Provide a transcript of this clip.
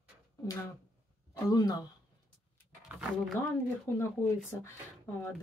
Луна. Луна наверху находится.